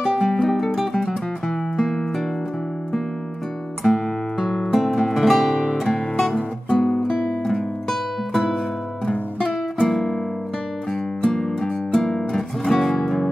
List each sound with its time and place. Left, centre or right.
0.0 s music: centre
3.8 s guitar: centre
4.7 s music: centre
5.9 s music: centre
7.4 s music: centre
9.8 s music: centre
11.2 s music: centre